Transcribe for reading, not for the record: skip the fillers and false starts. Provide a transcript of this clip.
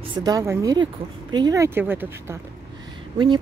Сюда, в Америку, приезжайте в этот штат. Вы не